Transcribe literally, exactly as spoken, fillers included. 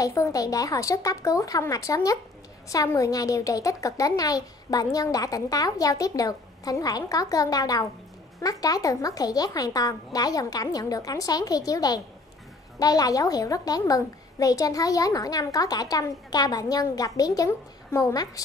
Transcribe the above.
Phương tiện để hồi sức cấp cứu thông mạch sớm nhất. Sau mười ngày điều trị tích cực đến nay, bệnh nhân đã tỉnh táo, giao tiếp được, thỉnh thoảng có cơn đau đầu. Mắt trái từng mất thị giác hoàn toàn, đã dần cảm nhận được ánh sáng khi chiếu đèn. Đây là dấu hiệu rất đáng mừng, vì trên thế giới mỗi năm có cả trăm ca bệnh nhân gặp biến chứng mù mắt.